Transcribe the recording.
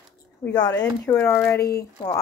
We got into it already. Well,